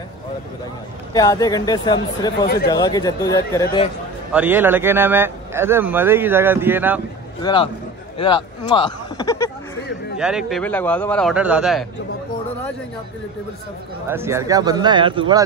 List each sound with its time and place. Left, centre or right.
1.1 s speech: centre
4.3 s a man's voice: centre
7.4 s speech: centre
10.1 s a man's voice: centre
14.0 s a man's voice: centre